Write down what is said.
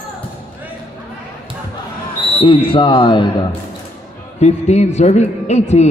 Inside. 15 serving 18.